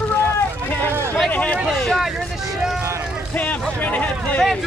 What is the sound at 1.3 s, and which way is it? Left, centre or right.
Speech, left.